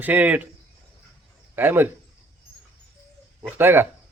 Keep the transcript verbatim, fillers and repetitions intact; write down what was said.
शेठ, काय मग, उठताय का?